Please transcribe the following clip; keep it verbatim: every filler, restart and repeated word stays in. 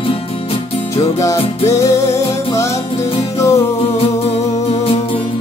조각배 만들어.